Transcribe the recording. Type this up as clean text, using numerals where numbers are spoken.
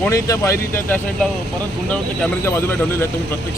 कोणी त्या पायरी त्या त्या साईडला परत गुंडाळून त्या कॅमेऱ्याच्या बाजूला ठेवलेले आहेत. तुम्ही प्रत्यक्ष.